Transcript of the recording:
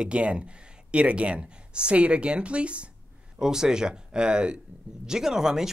Again, it again. Say it again, please. Ou seja, diga novamente,